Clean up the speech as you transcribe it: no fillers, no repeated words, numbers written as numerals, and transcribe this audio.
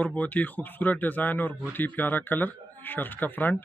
और बहुत ही खूबसूरत डिज़ाइन और बहुत ही प्यारा कलर। शर्ट का फ्रंट।